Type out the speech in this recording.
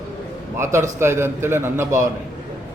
ಮಾತಾಡಿಸ್ತಾ ಇದೆ ಅಂತೇಳಿ ನನ್ನ ಭಾವನೆ.